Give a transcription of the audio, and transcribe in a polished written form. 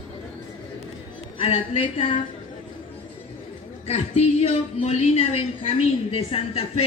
Al atleta Castillo Molina Benjamín de Santa Fe.